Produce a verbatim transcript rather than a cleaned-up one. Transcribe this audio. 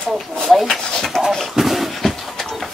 Those legs.